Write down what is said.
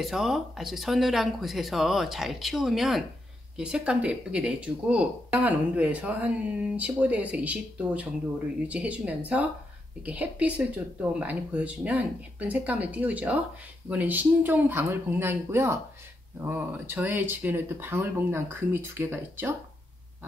그래서 아주 서늘한 곳에서 잘 키우면 색감도 예쁘게 내주고 적당한 온도에서 한 15도에서 20도 정도를 유지해주면서 이렇게 햇빛을 또 많이 보여주면 예쁜 색감을 띄우죠. 이거는 신종 방울복랑이고요. 저의 집에는 또 방울복랑 금이 두 개가 있죠.